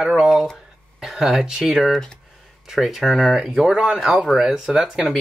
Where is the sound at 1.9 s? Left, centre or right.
Centre.